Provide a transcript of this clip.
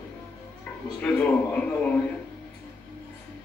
Uspet dola maro, na.